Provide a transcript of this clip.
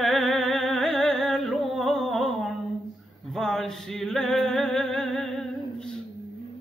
βασιλεύς.